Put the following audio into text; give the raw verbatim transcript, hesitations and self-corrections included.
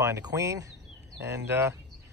Find a queen, and uh,